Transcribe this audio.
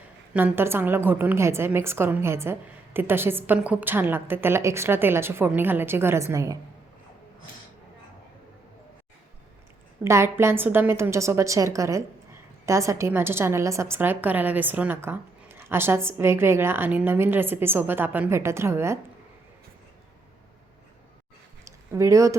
नंतर चांगलं घोटून घ्यायचं आहे, मिक्स करून घ्यायचं आहे. ती तशीच पण खूप छान लागते, त्याला एक्स्ट्रा तेलाची फोडणी घालायची गरज नाही आहे. डाएट प्लॅनसुद्धा मी तुमच्यासोबत शेअर करेल, त्यासाठी माझ्या चॅनलला सबस्क्राईब करायला विसरू नका. अशाच वेगवेगळ्या आणि नवीन रेसिपीसोबत आपण भेटत राहूयात. व्हिडिओ.